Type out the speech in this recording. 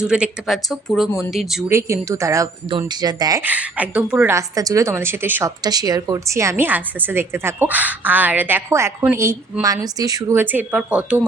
জুড়ে দেখতে পাচ্ছ, পুরো মন্দির জুড়ে কিন্তু তারা দণ্ডিটা দেয়, একদম পুরো রাস্তা জুড়ে। তোমাদের সাথে সবটা শেয়ার করছি আমি, আস্তে আস্তে দেখতে থাকো। আর দেখো এখন এই মানুষ দিয়ে শুরু হয়েছে, এরপর কত।